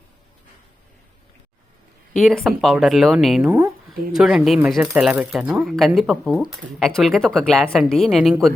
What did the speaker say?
ఈ రసం పౌడర్లో నేను చూడండి మెజర్స్ ఎలా పెట్టాను. కందిపప్పు యాక్చువల్గా అయితే ఒక గ్లాస్ అండి, నేను ఇంకొద్ది.